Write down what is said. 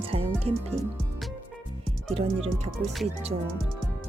자연 캠핑. 이런 일은 겪을 수 있죠.